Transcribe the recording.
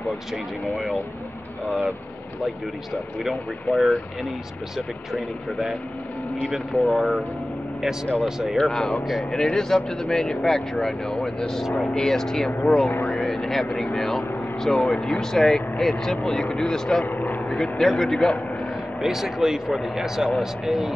Plugs, changing oil, light duty stuff. We don't require any specific training for that, even for our SLSA airplanes. Okay. And it is up to the manufacturer, I know, in this ASTM world we're inhabiting now. So if you say, hey, it's simple, you can do this stuff, you're good, they're good to go. Basically, for the SLSA